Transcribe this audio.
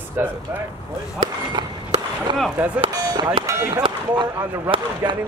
Does it? I don't know. Does it? It helps more on the running, gunning.